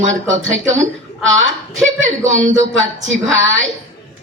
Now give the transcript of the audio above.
তোমার কথায় কেমন আক্ষেপের গন্ধ পাচ্ছি ভাই।